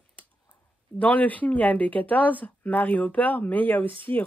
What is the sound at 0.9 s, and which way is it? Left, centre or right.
Speech, left.